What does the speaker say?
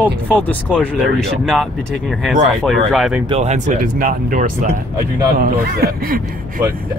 Full disclosure there, you should not be taking your hands off while you're driving. Bill Hensley does not endorse that. I do not endorse that. But